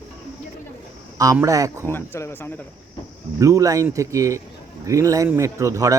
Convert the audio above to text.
আমরা এখন blue line থেকে green line metro ধরার।